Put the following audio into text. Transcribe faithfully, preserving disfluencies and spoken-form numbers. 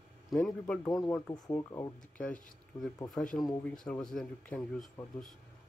Many people don't want to fork out the cash to their professional moving services, and you can use for this.